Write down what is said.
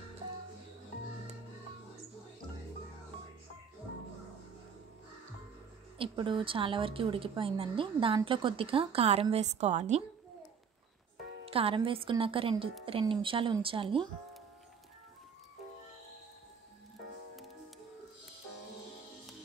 ఇప్పుడు చాలా వరకు ఉడికిపోయిందండి. దాంట్లో కొద్దిగా కారం వేసుకోవాలి. కారం వేసుకున్నాక రెండు నిమిషాలు ఉంచాలి.